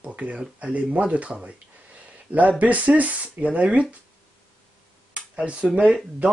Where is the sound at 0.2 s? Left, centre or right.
Right.